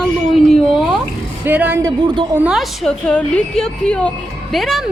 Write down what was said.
Oynuyor. Beren de burada ona şoförlük yapıyor. Beren.